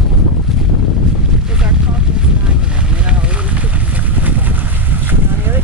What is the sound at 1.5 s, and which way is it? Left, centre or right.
Boat, right.